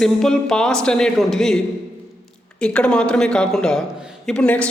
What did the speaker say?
Simple past అనేటువంటిది ఇక్కడ మాత్రమే కాకుండా ఇప్పుడు నెక్స్ట్.